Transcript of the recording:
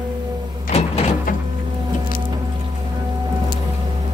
(no speech)